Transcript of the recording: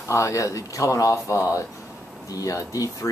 Yeah, coming off the D3.